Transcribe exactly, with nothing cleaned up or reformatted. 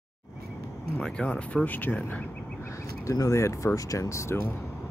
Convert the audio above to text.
Oh my god, a first gen. Didn't know they had first gen still.